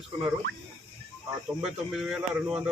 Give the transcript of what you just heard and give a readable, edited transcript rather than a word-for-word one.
తీసుకున్నారు. 99,200.